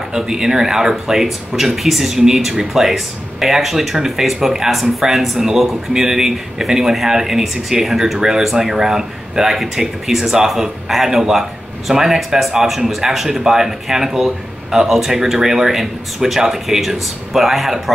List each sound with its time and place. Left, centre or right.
0.1 s speech: centre